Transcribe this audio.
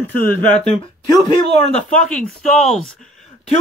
To this bathroom. Two people are in the fucking stalls. Two.